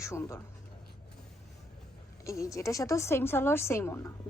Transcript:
সুন্দর। এই যেটার সাথেও সেম সালোয়ার, সেম ওড়না।